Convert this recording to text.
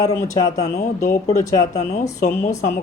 చేతను దోపుడు చేతను సొమ్ము.